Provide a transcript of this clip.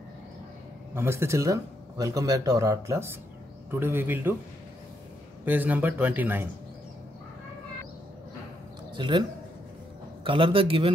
Namaste children, welcome back to our art class. Today we will do page number 29. Children, color the given